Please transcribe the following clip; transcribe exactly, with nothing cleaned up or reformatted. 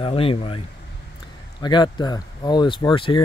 Well, anyway, I got uh, all this verse here.